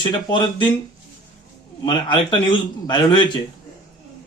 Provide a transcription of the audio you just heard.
সেটা পরের দিন মানে আরেকটা নিউজ ভাইরাল হয়েছে।